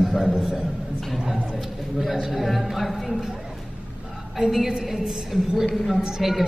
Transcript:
Incredible thing. That's fantastic. What about you? I think it's important not to take it